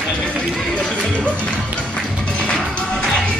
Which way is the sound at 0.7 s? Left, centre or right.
Left.